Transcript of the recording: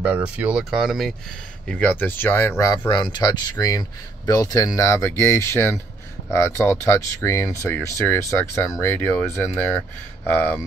Better fuel economy. You've got this giant wraparound touchscreen, built-in navigation. It's all touchscreen, so your Sirius XM radio is in there.